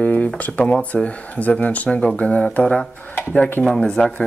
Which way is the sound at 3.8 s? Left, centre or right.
Centre.